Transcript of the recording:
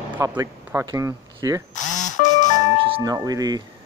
Public parking here, which is not really